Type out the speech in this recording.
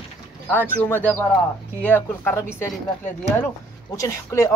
ها أنتم دابا راه كياكل، قرب يسالي الماكلة ديالو وتنحك ليه.